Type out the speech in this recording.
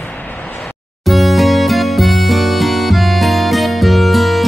(no speech)